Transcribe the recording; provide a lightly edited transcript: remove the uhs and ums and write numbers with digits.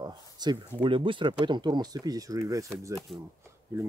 Цепь более быстрая, поэтому тормоз цепи здесь уже является обязательным.